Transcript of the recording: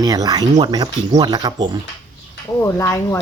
เนี่ยหลายงวดไหมครับ กี่งวดแล้วครับผม โอ้หลายงวด